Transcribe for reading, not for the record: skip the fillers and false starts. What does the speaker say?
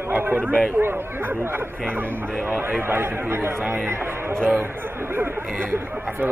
Our quarterback group came in, everybody competed, Zion, Joe, and I feel